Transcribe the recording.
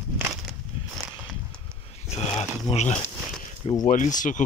Да, тут можно и увалиться.